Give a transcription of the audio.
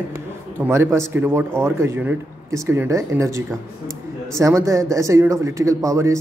तो हमारे पास kilowatt hour का यूनिट किसका यूनिट है? एनर्जी का। सेवन्थ है the SI unit of electrical power is.